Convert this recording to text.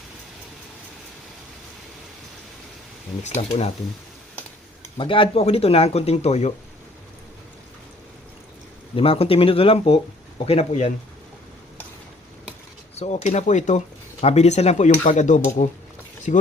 Mix lang po natin. Mag-a-add po ako dito ng konting toyo. Di mga konting minuto lang po, okay na po yan. So okay na po ito. Mabilis na lang po yung pag-adobo ko. Siguro.